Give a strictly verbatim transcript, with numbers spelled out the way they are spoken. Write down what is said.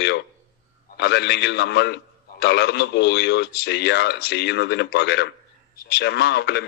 അതല്ലെങ്കിൽ നമ്മൾ തളർന്നു പോവുകയോ ചെയ്യാ ചെയ്യുന്നതിന് പകരം ക്ഷമ അവലംബിക്കുക.